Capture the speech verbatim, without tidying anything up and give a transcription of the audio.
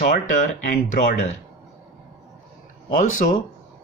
Shorter and broader. Also,